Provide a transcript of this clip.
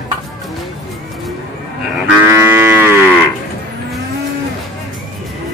(no speech)